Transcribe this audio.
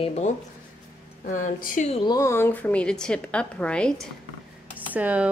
Table. Too long for me to tip upright, so.